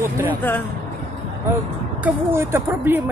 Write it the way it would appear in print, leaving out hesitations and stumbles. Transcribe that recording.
Ну да. Кого эта проблема?